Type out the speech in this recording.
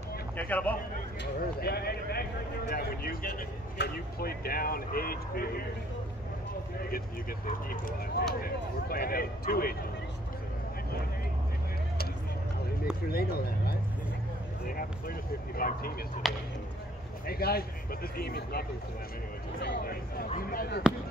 You guys got a ball? Never heard of that. Yeah, when you play down age group, you get the equalizing thing. We're playing down two age groups. So. Well, we make sure they know that, right? They haven't played a 55 team yet today. So. Hey guys. But this game means nothing to them anyway. You might be.